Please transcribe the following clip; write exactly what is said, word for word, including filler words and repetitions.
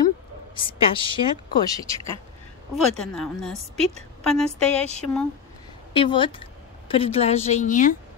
Спящая кошечка. Вот она у нас спит по-настоящему. И вот предложение.